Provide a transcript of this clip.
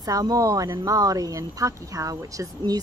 Samoan and Maori and Pakeha, which is New